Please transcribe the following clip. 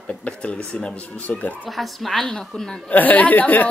Dhagdhagta laga siinaa ma soo gaartay? Waxaas macalina ku naan ilaa hadda ama.